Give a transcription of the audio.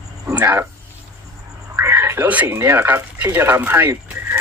นะครับ แล้วสิ่งนี้แหละครับที่จะทำให้